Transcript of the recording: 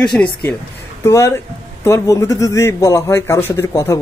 Skill. তোমার বন্ধুদের যদি বলা হয় কারোর সাথে কথা।